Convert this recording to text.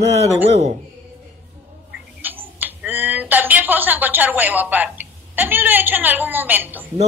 Nada de huevo. También puedo sancochar huevo aparte. También lo he hecho en algún momento. No.